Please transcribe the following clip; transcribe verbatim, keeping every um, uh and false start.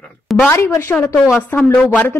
భారీ వర్షాలతో అస్సాంలో వరదలు.